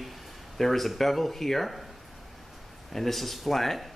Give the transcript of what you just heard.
There is a bevel here, and this is flat.